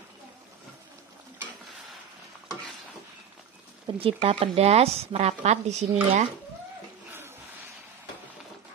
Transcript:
Pencinta pedas merapat di sini ya.